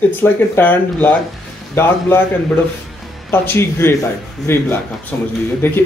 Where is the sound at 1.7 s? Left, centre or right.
Left.